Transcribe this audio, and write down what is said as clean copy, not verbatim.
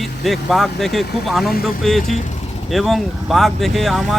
বাঘ দেখে খুব আনন্দ পেয়েছি এবং বাঘ দেখে আমার।